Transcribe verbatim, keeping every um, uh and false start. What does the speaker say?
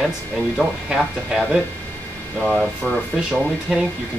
And you don't have to have it. Uh, for a fish only tank, you can